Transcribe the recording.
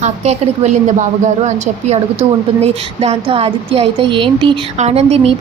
అక్క ఎక్కడికి వెళ్ళింది బావగారు అని చెప్పి అడుగుతూ ఉంటుంది. దాంతో ఆదిత్య అయితే ఏంటి ఆనంది నీ